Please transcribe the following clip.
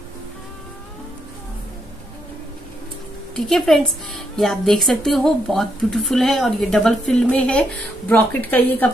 ठीक है फ्रेंड्स, ये आप देख सकते हो बहुत ब्यूटीफुल है और ये डबल फिल में है, ब्रॉकेट का ये।